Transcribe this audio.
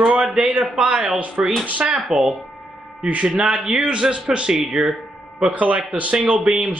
Raw data files for each sample, you should not use this procedure, but collect the single beams